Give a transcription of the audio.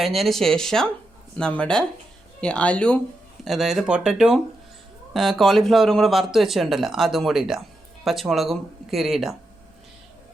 കഴിഞ്ഞതിന് ശേഷം നമ്മുടെ ഈ അലുവും, അതായത് പൊട്ടറ്റോവും കോളിഫ്ലവറും കൂടെ വറുത്ത് വെച്ചിട്ടുണ്ടല്ലോ, അതും കൂടി ഇടാം. പച്ചമുളകും കീറിയിടാം.